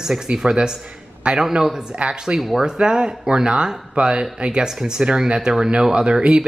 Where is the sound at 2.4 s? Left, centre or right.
Centre.